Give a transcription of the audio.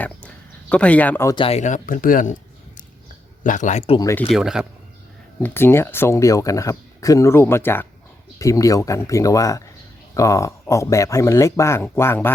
ก็พยายามเอาใจนะครับเพื่อนๆหลากหลายกลุ่มเลยทีเดียวนะครับ จริงๆเนี้ยทรงเดียวกันนะครับ ขึ้นรูปมาจากพิมพ์เดียวกัน เพียงแต่ว่า ก็ออกแบบให้มันเล็กบ้างกว้างบ้าง